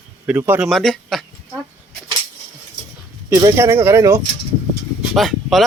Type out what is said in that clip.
ไปดูพ่อโทมัสดิไป ปิดไว้แค่นั้นก็ได้หนู ไปพอแล้ว